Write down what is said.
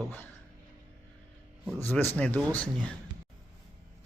З весни до осені.